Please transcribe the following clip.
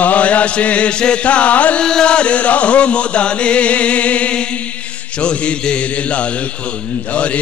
আসে সেথা আল্লাহর রহমদানে। শহীদের লাল খুন ঝরে।